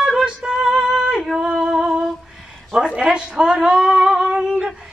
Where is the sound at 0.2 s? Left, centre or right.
Centre.